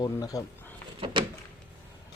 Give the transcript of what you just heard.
นนะครับ